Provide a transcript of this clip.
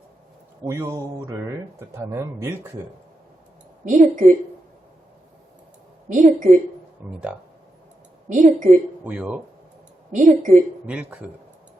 우유를 뜻하는 밀크. ミルク、ミルク。 입니다. ミルク。 우유, ミルク。 밀크.